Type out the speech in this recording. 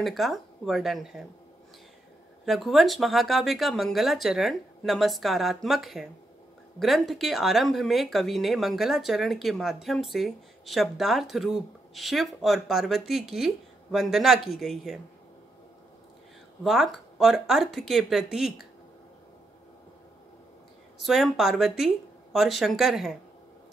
का वर्णन है। रघुवंश महाकाव्य का मंगलाचरण नमस्कारात्मक है। ग्रंथ के आरंभ में कवि ने मंगलाचरण के माध्यम से शब्दार्थ रूप शिव और पार्वती की वंदना की गई है। वाक और अर्थ के प्रतीक स्वयं पार्वती और शंकर हैं।